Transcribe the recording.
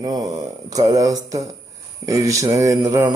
കാലാവസ്ഥ നിരീക്ഷണ കേന്ദ്രമാണ്.